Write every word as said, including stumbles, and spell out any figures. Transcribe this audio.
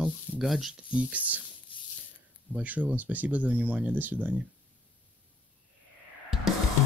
Gadget X. Большое вам спасибо за внимание. До свидания.